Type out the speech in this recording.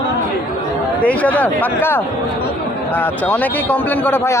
23,000 পাক্কা? আচ্ছা, অনেকেই কমপ্লেন করে ভাই।